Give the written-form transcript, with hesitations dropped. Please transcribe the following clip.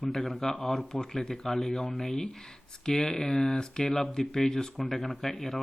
కనుక 6 పోస్టులు అయితే ఖాళీగా ఉన్నాయి. Scale of the pay చూసుకుంటే కనుక.